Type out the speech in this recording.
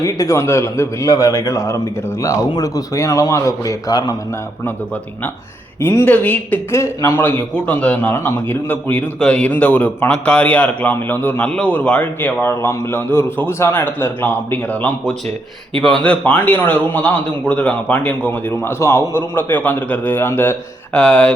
வீட்டுக்கு வந்ததுலேருந்து வில்ல வேலைகள் ஆரம்பிக்கிறது இல்லை. அவங்களுக்கு சுயநலமாக இருக்கக்கூடிய காரணம் என்ன அப்படின்னு வந்து பார்த்தீங்கன்னா, இந்த வீட்டுக்கு நம்மளை இங்கே கூட்டு வந்ததுனால நமக்கு இருந்த ஒரு பணக்காரியாக இருக்கலாம், இல்லை வந்து ஒரு நல்ல ஒரு வாழ்க்கையை வாழலாம், இல்லை வந்து ஒரு சொகுசான இடத்துல இருக்கலாம் அப்படிங்கிறதெல்லாம் போச்சு. இப்போ வந்து பாண்டியனோட ரூமை தான் வந்து இவங்க கொடுத்துருக்காங்க, பாண்டியன் கோமதி ரூமை. ஸோ அவங்க ரூமில் போய் உட்காந்துருக்கிறது, அந்த